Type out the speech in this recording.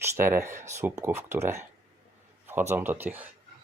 Czterech słupków, które wchodzą do tych.